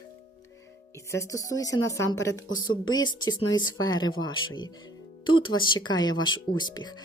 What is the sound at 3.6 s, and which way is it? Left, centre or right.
Speech, centre.